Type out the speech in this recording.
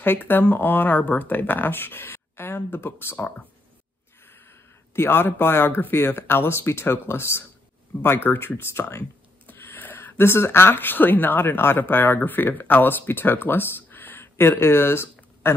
Take them on our birthday bash. And the books are The Autobiography of Alice B. Toklas by Gertrude Stein. This is actually not an autobiography of Alice B. Toklas. It is an